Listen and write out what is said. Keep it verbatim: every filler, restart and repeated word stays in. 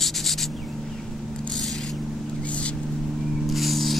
(no speech)